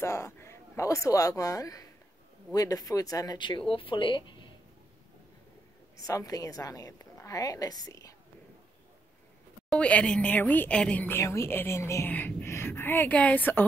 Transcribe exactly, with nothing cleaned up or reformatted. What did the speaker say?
So I was on with the fruits on the tree. Hopefully something is on it. All right, let's see. We head in there, we head in there, we head in there. All right, guys.